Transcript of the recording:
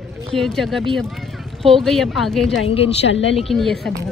ये जगह भी अब हो गई, अब आगे जाएंगे इंशाल्लाह, लेकिन ये सब हो।